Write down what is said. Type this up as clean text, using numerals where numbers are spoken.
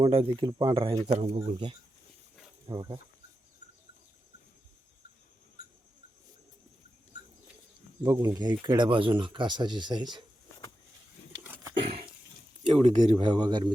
गोंडा देखील पांढरा आहे मित्रांनो, बघून घ्या. हे बघा, बघून घ्या इकडल्या बाजूनं कासाची साईज एवढी गरीब आहे वगैरे.